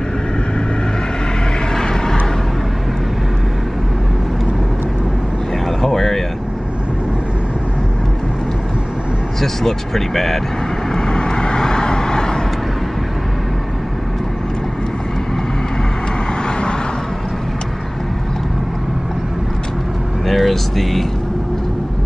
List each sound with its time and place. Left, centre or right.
5.7 s a sound: centre
9.4 s speech: centre
10.9 s vehicle: left
20.2 s vehicle: centre